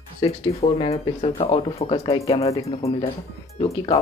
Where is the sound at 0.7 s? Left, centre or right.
Left.